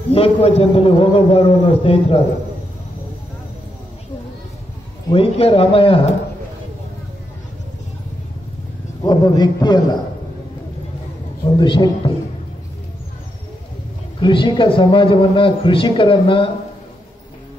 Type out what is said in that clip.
ಏಕವಚನದಲ್ಲಿ ಹೋಗಬಾರು ಅನ್ನೋ ಸ್ನೇಹಿತರಾದರು. ವೈ.ಕೆ. ರಾಮಯ್ಯ ಒಬ್ಬ ವ್ಯಕ್ತಿಯಲ್ಲ, ಒಂದು ಶಕ್ತಿ. ಕೃಷಿಕ ಸಮಾಜವನ್ನು, ಕೃಷಿಕರನ್ನ.